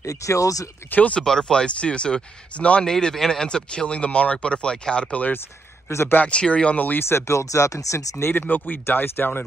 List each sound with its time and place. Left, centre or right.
0.0 s speech: left
0.9 s speech: left
1.2 s speech: centre
5.9 s speech: left
6.1 s speech: centre
7.0 s speech: left
8.3 s speech: left